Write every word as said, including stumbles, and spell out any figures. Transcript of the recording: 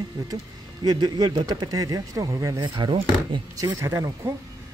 이것도 이거 이걸 넣었다 뺐다 해야 돼요. 시동 걸고 한 다음에 바로, 예, 지금 닫아놓고.